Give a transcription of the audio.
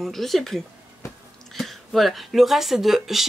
Je sais plus. Voilà, le reste c'est de chez